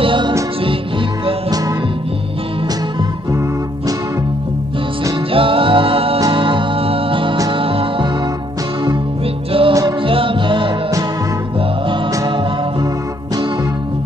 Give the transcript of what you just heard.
ရန်ချိန်ကြီးကနေပြီ စင်ကြ ခရစ်တော်ဖျားမြတ်သာ။